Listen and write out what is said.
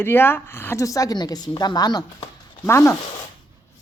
리아 아주 싸게 내겠습니다. 10,000원. 10,000원.